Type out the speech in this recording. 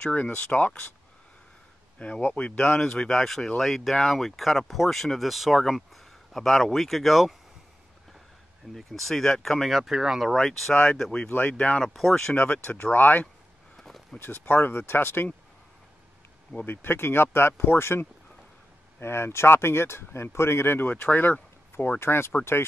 In the stalks. And what we've done is we've actually laid down, we cut a portion of this sorghum about a week ago. And you can see that coming up here on the right side that we've laid down a portion of it to dry, which is part of the testing. We'll be picking up that portion and chopping it and putting it into a trailer for transportation.